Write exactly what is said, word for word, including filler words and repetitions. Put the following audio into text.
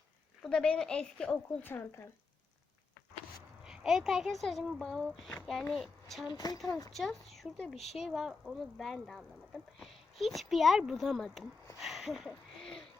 Bu da benim eski okul çantam. Evet arkadaşlar, şimdi bavul, yani çantayı tanıtacağız. Şurada bir şey var, onu ben de anlamadım. Hiçbir yer bulamadım.